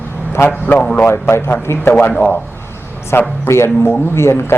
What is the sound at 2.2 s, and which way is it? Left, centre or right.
Speech, left.